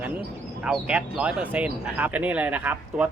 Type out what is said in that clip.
อนเตาแก๊ส100%นะครับก็นี่เลยนะครับ ตัว